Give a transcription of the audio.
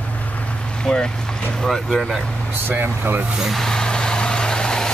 Where? Right there in that sand-colored thing.